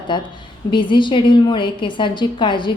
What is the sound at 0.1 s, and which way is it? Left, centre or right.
A woman's voice, centre.